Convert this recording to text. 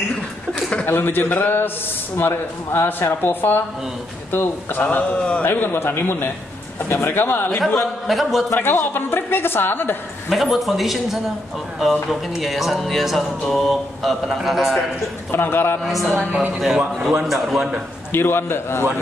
Ellen DeGeneres, Sharapova itu ke sana tuh. Tapi bukan buat honeymoon ya. Ya mereka mah liburan, Mereka buat mereka mah open trip kayak ke sana dah. Mereka buat foundation sana untuk ini yayasan yayasan untuk penangkaran Penangkaran Rwanda, Rwanda. Di Rwanda. Rwanda.